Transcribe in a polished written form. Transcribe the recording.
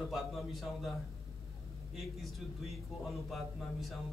अनुपातमा मिसाउँदा 1:2 को अनुपातमा मिसाउँदा।